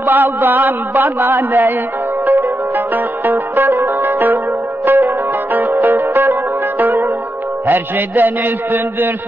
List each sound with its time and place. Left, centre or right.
0.0 s a man's voice: right
2.2 s zither: right
4.8 s music: right
7.6 s a man's voice: right